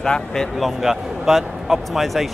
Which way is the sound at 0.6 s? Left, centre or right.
Centre.